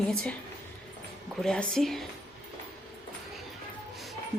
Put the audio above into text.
নিয়েছে, ঘুরে আসি।